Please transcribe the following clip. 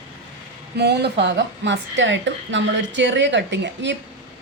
3 ഭാഗം മസ്റ്റായിട്ടും നമ്മളൊരു ചെറിയ കട്ടിങ്, ഈ